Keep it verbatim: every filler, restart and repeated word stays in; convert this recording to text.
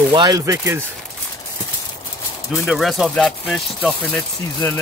While Vic is doing the rest of that fish, stuffing it, seasoning.